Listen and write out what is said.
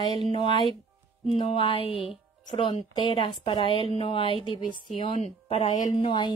Él no hay fronteras, para Él no hay división, para Él no hay.